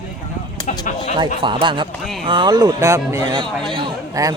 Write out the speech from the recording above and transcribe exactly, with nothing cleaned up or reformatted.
ไล่ขวาบ้างครับอ๋อหลุดนะครับนี่ครับ แต้ม